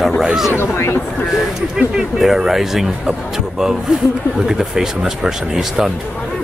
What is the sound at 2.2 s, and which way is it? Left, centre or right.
Speech, centre.